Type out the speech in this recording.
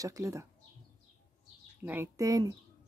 بالشكل ده. نعيد تاني.